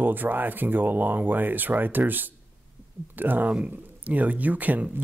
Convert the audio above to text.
Drive can go a long ways, right? There's, you know, you can.